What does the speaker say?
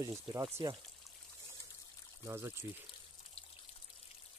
Inspiracija, nazvat ću ih.